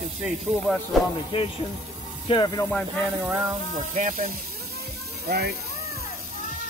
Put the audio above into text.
You can see two of us are on vacation. Kara, if you don't mind panning around, we're camping, right?